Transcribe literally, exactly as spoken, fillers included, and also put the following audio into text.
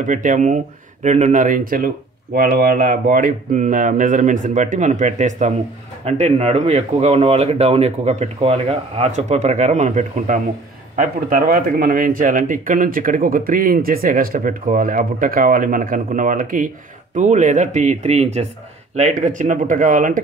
పెట్టాము? రెండున్నర ఇంచులు. వాళ్ళ వాళ్ళ బాడీ మెజర్మెంట్స్ని బట్టి మనం పెట్టేస్తాము. అంటే నడుము ఎక్కువగా ఉన్న వాళ్ళకి డౌన్ ఎక్కువగా పెట్టుకోవాలిగా, ఆ చొప్ప ప్రకారం మనం పెట్టుకుంటాము. అప్పుడు తర్వాతకి మనం ఏం చేయాలంటే ఇక్కడ నుంచి ఇక్కడికి ఒక three inches extra పెట్టుకోవాలి. ఆ బుట్ట కావాలి మనకు అనుకున్న వాళ్ళకి టూ లేదా tea three inches. లైట్గా చిన్న బుట్ట కావాలంటే.